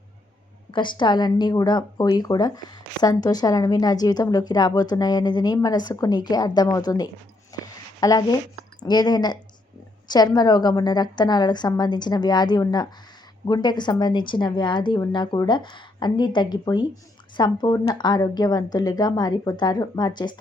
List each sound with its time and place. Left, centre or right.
0.7 s speech: left
7.5 s a sound: centre
8.0 s a woman's voice: centre